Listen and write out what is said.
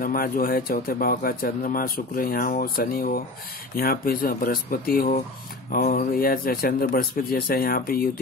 जो है चौथे भाव का चंद्रमा, शुक्र यहाँ हो, शनि हो, यहाँ पे बृहस्पति हो और या चंद्र बृहस्पति जैसा यहाँ पे युति।